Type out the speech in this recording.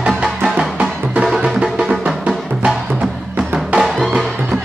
(no speech)